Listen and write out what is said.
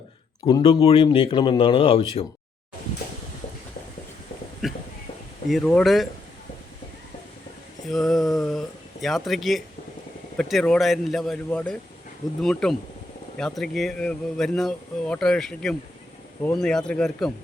കുണ്ടും കുഴിയും നീക്കണമെന്നാണ് ആവശ്യം. ഈ റോഡ് യാത്രയ്ക്ക് പറ്റിയ റോഡായിരുന്നില്ല. ഒരുപാട് ബുദ്ധിമുട്ടും യാത്രയ്ക്ക് വരുന്ന ഓട്ടോറിക്ഷയ്ക്കും പോകുന്ന യാത്രക്കാർക്കും.